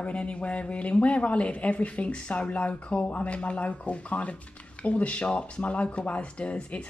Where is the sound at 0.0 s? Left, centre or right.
Left.